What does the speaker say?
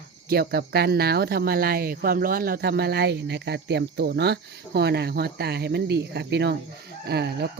เกี่ยวกับการหนาวทำอะไร ความร้อนเราทำอะไรนะคะ เตรียมตัวเนาะห่อหน้าห่อตาให้มันดีค่ะพี่น้อง แล้วก